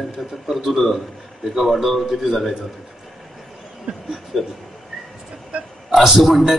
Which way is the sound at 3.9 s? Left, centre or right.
Right.